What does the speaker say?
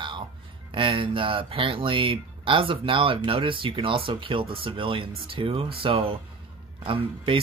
Now. And apparently, as of now, I've noticed you can also kill the civilians too, so I'm